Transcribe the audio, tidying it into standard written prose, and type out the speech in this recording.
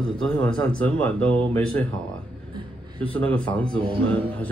昨天晚上整晚都没睡好啊，就是那个房子，我们好像。